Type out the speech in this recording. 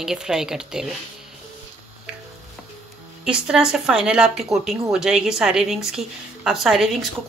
Fry करते हुए। इस तरह से फाइनल आपकी कोटिंग हो जाएगी सारे विंग्स की। आप सारे विंग्स को।